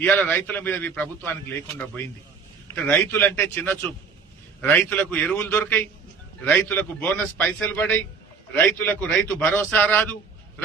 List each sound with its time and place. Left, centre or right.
0.0 s a man's voice: centre
2.6 s a man's voice: centre